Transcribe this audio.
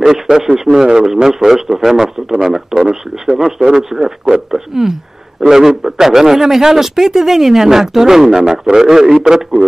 Έχει φτάσει ορισμένες φορές το θέμα αυτό των ανακτόρων σχεδόν στο όριο της γραφικότητας. Δηλαδή, καθένας... Ένα μεγάλο σπίτι δεν είναι ανάκτορο. Ναι, δεν είναι ανάκτορο. Η πρώτη